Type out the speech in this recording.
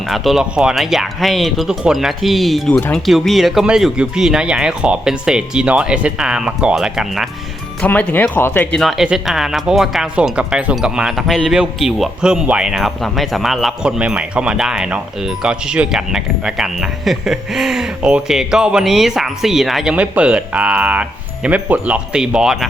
ตัวละครนะอยากให้ทุกๆคนนะที่อยู่ทั้งกิลพี่แล้วก็ไม่ได้อยู่กิลพี่นะอยากให้ขอเป็นเศษ Genos SSR มาก่อนแล้วกันนะทำไมถึงให้ขอเศษ Genos SSR นะเพราะว่าการส่งกลับไปส่งกลับมาทำให้เลเวลกิลอ่ะเพิ่มไวนะครับทำให้สามารถรับคนใหม่ๆเข้ามาได้เนาะเออก็ช่วยๆกันนะละกันนะ โอเค ก็วันนี้ 3-4 นะยังไม่เปิด ยังไม่ปลดล็อกตีบอสนะ